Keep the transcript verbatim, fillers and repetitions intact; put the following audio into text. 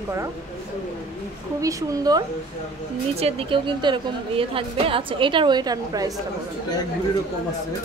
করা, খুবই সুন্দর। নিচের দিকেও কিন্তু এরকম ইয়ে থাকবে। আচ্ছা, এটার ওয়েট অ্যান্ড প্রাইসটা বলুন। এক ভরিরও কম আছে।